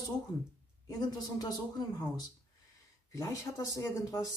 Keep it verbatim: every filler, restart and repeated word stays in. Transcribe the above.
Suchen, irgendwas untersuchen im Haus. Vielleicht hat das irgendwas.